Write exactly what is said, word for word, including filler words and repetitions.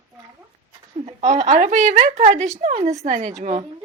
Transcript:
A- Arabayı ver kardeşine oynasın anneciğim o.